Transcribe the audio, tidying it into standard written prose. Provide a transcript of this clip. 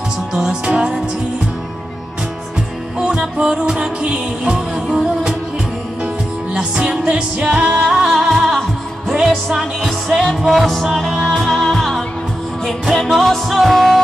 Son todas para ti, una por una aquí. Las sientes ya, besan y se posarán entre nosotros.